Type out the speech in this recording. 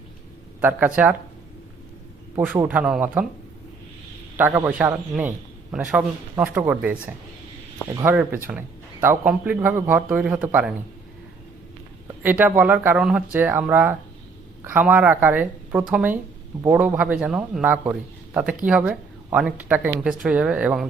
তার কাছে আর পশু উঠানোর মতন টাকা পয়সা আর নেই, মানে সব নষ্ট করে দিয়েছে ঘরের পেছনে, তাও কমপ্লিটভাবে ঘর তৈরি হতে পারেনি। এটা বলার কারণ হচ্ছে আমরা খামার আকারে প্রথমেই বড়োভাবে যেন না করি, তাতে কি হবে, অনেকটা টাকা ইনভেস্ট হয়ে যাবে এবং